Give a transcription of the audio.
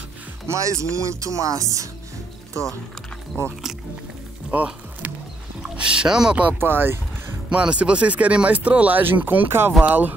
Mas muito massa. Tó, ó, ó. Chama, papai. Mano, se vocês querem mais trollagem com o cavalo,